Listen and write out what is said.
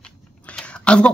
Avuga.